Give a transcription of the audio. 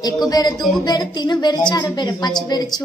एक बेर, दू बेर, तीन बेर, चार बेर, पाँच बेर।